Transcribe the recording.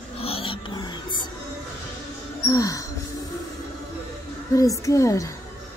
Oh, that burns. Oh, but it's good.